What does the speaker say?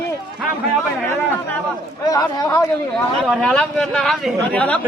ห้ามใครเอาไปไหนนะ เอาแถวเขาอยู่นี่ ต่อแถวรับเงินนะครับ ต่อแถวรับ